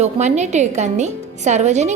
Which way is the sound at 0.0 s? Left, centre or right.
Right.